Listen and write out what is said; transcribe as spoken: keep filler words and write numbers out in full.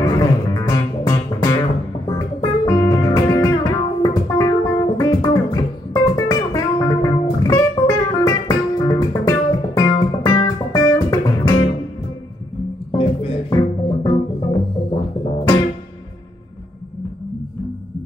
Then finish.